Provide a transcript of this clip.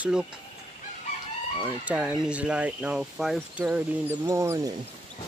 Look, and the time is like now 5:30 in the morning.